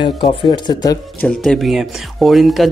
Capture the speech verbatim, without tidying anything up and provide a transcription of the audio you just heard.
काफ़ी अर्से तक चलते भी हैं। और इनका।